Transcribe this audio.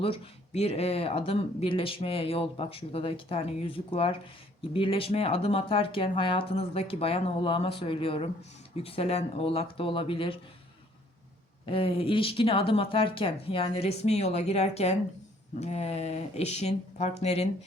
Bir adım birleşmeye yol. Bak şurada da iki tane yüzük var. Birleşmeye adım atarken hayatınızdaki bayan oğlağıma söylüyorum. Yükselen oğlak da olabilir. İlişkine adım atarken, yani resmi yola girerken eşin, partnerin.